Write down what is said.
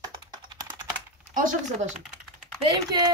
عاشق صداشم. بریم که.